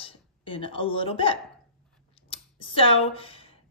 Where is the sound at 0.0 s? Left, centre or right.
Centre.